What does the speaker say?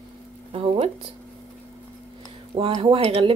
اهوت، وهو هيغلف.